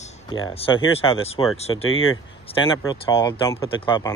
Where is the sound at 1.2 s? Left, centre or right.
Centre.